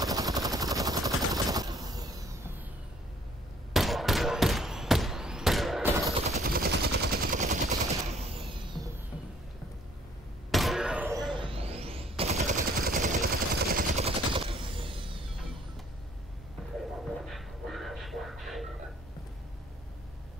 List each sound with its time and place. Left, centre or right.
0.0 s gunshot: centre
3.7 s a sound: centre
6.2 s gunshot: right
10.5 s slam: centre
11.3 s machine gun: centre
17.3 s music: centre